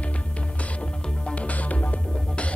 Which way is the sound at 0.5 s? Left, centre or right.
Left.